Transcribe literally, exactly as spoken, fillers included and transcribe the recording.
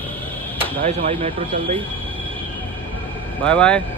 Guys हमारी metro चल रही, बाय बाय।